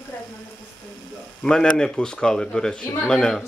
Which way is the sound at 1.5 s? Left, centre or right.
Centre.